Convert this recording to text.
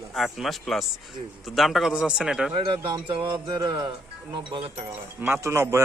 8 মাস plus. তো দামটা কত চাচ্ছেন এটার? ভাই, এটার দাম চাওয়া আপনার 90,000 টাকা ভাই। মাত্র 90।